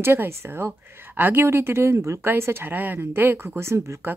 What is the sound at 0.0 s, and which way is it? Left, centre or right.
A woman's voice, right.